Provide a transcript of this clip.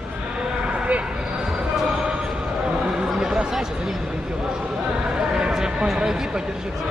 Не бросайся, за ним не идем. Пройди, подержи.